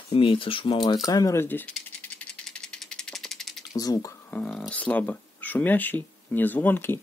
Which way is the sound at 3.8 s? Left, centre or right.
Left.